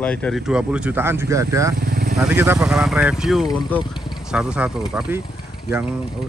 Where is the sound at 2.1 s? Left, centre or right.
Centre.